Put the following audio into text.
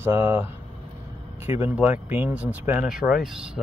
Cuban black beans and Spanish rice.